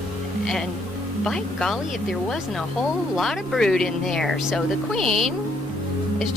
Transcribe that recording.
And by golly, if there wasn't a whole lot of brood in there. So the queen is